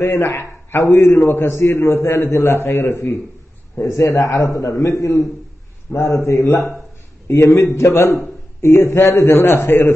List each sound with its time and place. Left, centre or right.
0.0 s a man's voice: left
3.7 s a man's voice: left